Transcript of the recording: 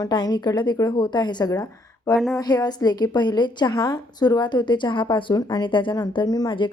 Time इकडला तिकडे होत आहे सगळा. पण हे असले की पहिले चहा सुरुवात होते चहापासून आणि त्याच्यानंतर मी माझे.